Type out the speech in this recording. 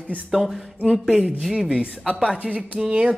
Que estão imperdíveis a partir de R$